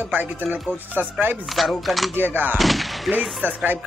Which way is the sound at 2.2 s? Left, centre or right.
Right.